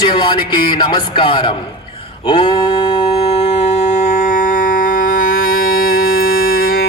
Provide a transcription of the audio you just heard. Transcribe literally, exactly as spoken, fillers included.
వానికి నమస్కారం. ఓ.